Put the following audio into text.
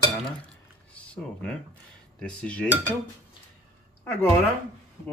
Só, né? Desse jeito. Agora.